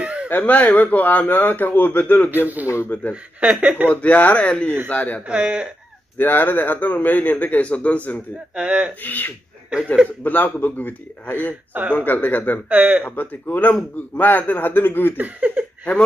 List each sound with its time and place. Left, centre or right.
0.0 s a sound: right
0.3 s a man's voice: left
2.3 s speech: right
2.6 s speech: left
2.9 s speech: left
3.3 s speech: right
3.9 s speech: left
5.3 s speech: centre
6.1 s a man's voice: left
8.5 s speech: centre
9.0 s a man's voice: left
12.6 s speech: right
13.0 s a man's voice: left
15.1 s speech: right